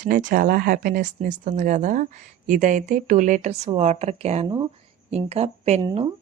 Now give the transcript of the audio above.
చాలా హ్యాపీనెస్ని ఇస్తుంది కదా. ఇదైతే 2 litres water can, ఇంకా పెన్ను.